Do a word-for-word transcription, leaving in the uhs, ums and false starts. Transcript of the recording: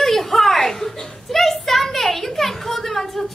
Really hard. Today's Sunday. You can't call them until.